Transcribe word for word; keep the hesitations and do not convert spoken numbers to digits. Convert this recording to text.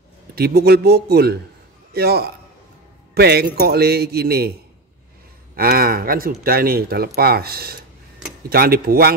Dipukul-pukul. Yo bengkok le iki nih. Nah, kan sudah ini, sudah lepas. Jangan dibuang.